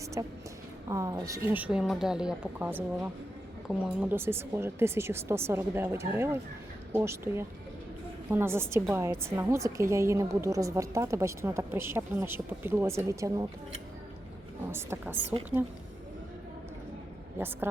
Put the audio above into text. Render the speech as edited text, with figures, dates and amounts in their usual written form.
З іншої моделі я показувала, по-моєму, досить схоже. 1149 гривень коштує. Вона застібається на гудзики, я її не буду розвертати. Бачите, вона так прищеплена, що по підлозі не тягнути. Ось така сукня. Яскрава.